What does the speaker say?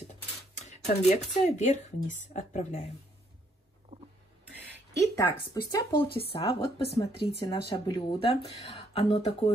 Конвекция вверх-вниз. Отправляем. Итак, спустя полчаса, вот посмотрите наше блюдо. Оно такое